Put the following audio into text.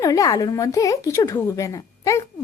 নইলে আলুর মধ্যে কিছু ঢুকবে না। তাই।